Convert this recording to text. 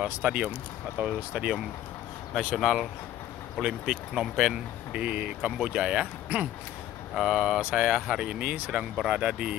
Stadium atau Stadium Nasional Olimpik Phnom Penh di Kamboja ya. Saya hari ini sedang berada di